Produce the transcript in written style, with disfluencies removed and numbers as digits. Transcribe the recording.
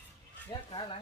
แยกขาหลัง